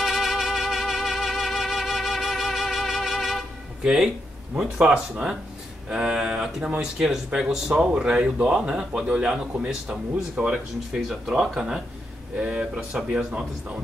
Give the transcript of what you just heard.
Ok? Muito fácil, né? Aqui na mão esquerda a gente pega o Sol, o Ré e o Dó, né? Pode olhar no começo da música, a hora que a gente fez a troca, né? Para saber as notas de onde.